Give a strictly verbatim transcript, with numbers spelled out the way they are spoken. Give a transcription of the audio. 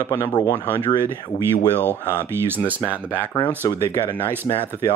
Up on number one hundred, we will uh, be using this mat in the background. So they've got a nice mat that they